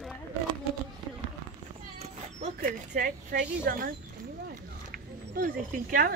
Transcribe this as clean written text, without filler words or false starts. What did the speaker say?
Look at it, Peggy's on it. Oh, does he think I'm